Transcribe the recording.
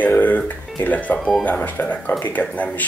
Élők, illetve a polgármesterek, akiket nem is.